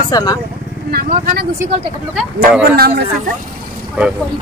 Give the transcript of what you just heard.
নামৰ কাৰণে গুচি গ'ল তেখেতলোকে। নাম লৈছে। হয়।